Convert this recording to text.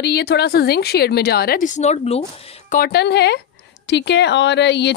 ये थोड़ा सा जिंक शेड में जा रहा है, this is not blue, cotton है, ठीक है। और ये।